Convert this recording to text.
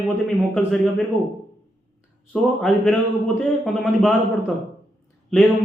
మీ మొక్కలు సరిగా పెరగవు. సో అది పెరగకపోతే కొంతమంది బాధపడతారు. లేదు.